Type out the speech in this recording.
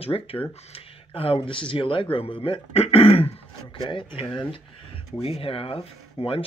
Richter. This is the Allegro movement. Okay, and we have one.